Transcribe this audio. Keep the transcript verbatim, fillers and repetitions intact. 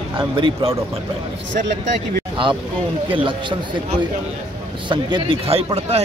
I am very proud of my Prime Minister. Sir, लगता है कि आपको उनके लक्षण से कोई संकेत दिखाई पड़ता है?